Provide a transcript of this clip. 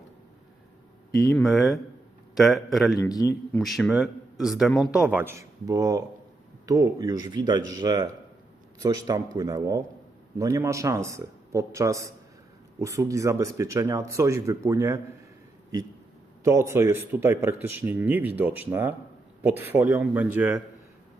I my te relingi musimy zdemontować, bo tu już widać, że coś tam płynęło. No nie ma szansy. Podczas usługi zabezpieczenia coś wypłynie i to, co jest tutaj praktycznie niewidoczne, pod folią będzie.